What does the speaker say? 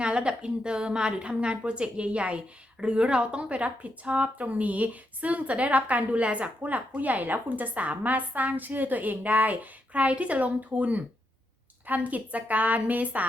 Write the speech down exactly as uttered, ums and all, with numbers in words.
งานระดับอินเตอร์มาหรือทำงานโปรเจกต์ใหญ่ ๆ หรือเราต้องไปรับผิดชอบตรงนี้ ซึ่งจะได้รับการดูแลจากผู้หลักผู้ใหญ่แล้วคุณจะสามารถสร้างชื่อตัวเองได้ ใครที่จะลงทุน ทำกิจการเมษา